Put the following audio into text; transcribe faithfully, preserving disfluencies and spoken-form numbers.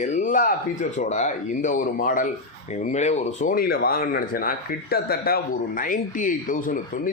எல்லா ஃபீச்சர்ஸோட இந்த ஒரு மாடல் நீ உண்மையிலேயே ஒரு சோனியில் வாங்கணும்னு நினச்சேன்னா கிட்டத்தட்ட ஒரு ninety eight thousand தொண்ணூற்றி.